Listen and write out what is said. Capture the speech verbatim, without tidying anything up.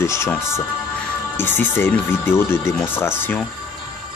De chance. Ici, c'est une vidéo de démonstration.